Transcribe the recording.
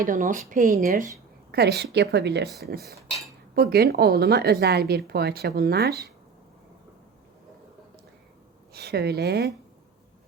Maydanoz, peynir karışık yapabilirsiniz. Bugün oğluma özel bir poğaça bunlar. Şöyle.